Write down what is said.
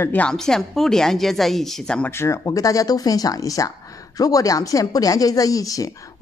两片不连接在一起怎么织？我给大家都分享一下。如果两片不连接在一起，